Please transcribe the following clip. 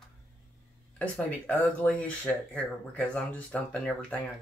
This may be ugly as shit here because I'm just dumping everything I